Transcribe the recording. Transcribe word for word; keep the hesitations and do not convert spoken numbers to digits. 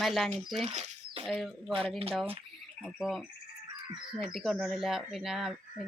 അല്ലാഞ്ഞിട്ട് ഒരു ഉണ്ടാവും. അപ്പോൾ നീട്ടിക്കൊണ്ടുപോകണില്ല. പിന്നെ.